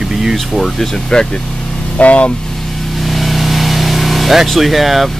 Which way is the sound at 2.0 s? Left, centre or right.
Left.